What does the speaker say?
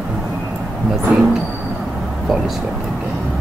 मज़ीद पॉलिश कर देते हैं।